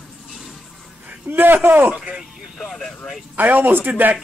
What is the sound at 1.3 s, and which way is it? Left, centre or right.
Speech, right.